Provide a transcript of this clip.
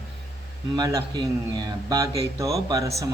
Malaking bagay to para sa